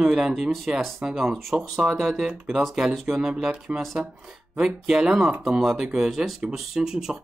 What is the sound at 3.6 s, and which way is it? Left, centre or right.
Speech, centre.